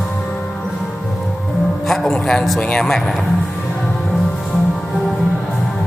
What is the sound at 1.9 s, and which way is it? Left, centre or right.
Music, centre.